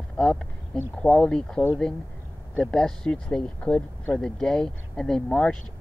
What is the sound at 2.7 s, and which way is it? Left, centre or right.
Speech, centre.